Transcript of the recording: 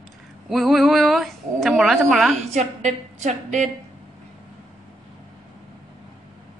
อุ้ยอุ้ยอุ้ยอุ้ยจะหมดแล้วจะหมดแล้ว ช็อตเด็ดช็อตเด็ด